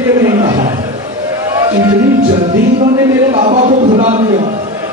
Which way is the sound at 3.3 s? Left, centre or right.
Centre.